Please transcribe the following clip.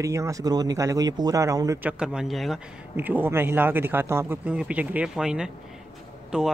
यहाँ से ग्रोथ निकालेगा, ये पूरा राउंड चक्कर बन जाएगा, जो मैं हिला के दिखाता हूँ आपको, क्योंकि पीछे ग्रेप वाइन है। तो।